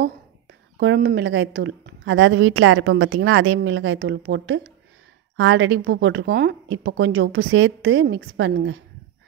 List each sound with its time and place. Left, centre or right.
0.7 s a woman's voice: right